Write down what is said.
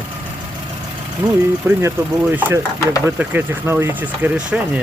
Ну і прийнято було ще якби таке технологічне рішення.